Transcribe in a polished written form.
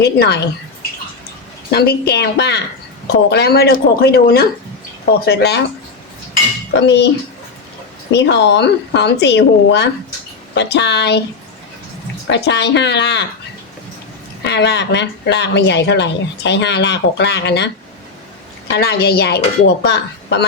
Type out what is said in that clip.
นิดหน่อย น้ำพริกแกงป้าโขกแล้วไม่ได้โขกให้ดูเนาะโขกเสร็จแล้ว ก็มีหอม หอมสี่หัว กระชาย กระชายห้าราก ห้ารากนะรากไม่ใหญ่เท่าไหร่ใช้ห้ารากหกรากกันนะ ถ้ารากใหญ่ๆอวบๆก็ประมาณ